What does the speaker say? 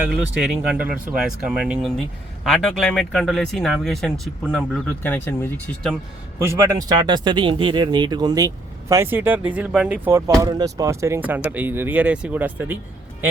Steering controllers, voice commanding ఉంది. Auto climate control AC, navigation chip ఉన్న Bluetooth connection, music system, push button start వస్తుంది. Interior నీట్గా ఉంది. 5 seater diesel బండి, 4 power windows, power steering, centre rear AC కూడా వస్తుంది.